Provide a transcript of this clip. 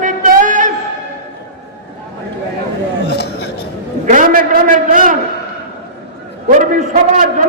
নির্দেশ, গ্রামে গ্রামে যান, কর্মী সভা।